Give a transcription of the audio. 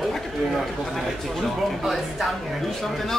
Oh, it's down here. Do something else.